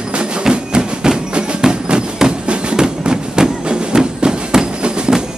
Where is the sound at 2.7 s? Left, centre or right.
Right.